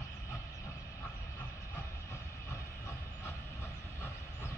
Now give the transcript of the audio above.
(no speech)